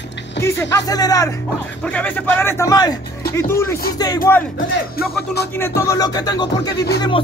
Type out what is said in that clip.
Quise acelerar, porque a veces parar está mal y tú lo hiciste igual. Loco, tú no tienes todo lo que tengo porque dividimos.